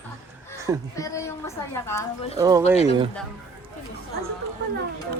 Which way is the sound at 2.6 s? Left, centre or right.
Centre.